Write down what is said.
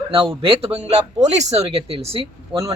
ನಾವು ಬೇತಮಂಗಲ ಪೊಲೀಸ್ ಅವರಿಗೆ ತಿಳಿಸಿ 11.